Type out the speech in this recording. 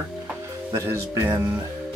That has been